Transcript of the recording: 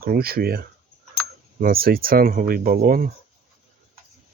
Накручує на цей цанговий балон.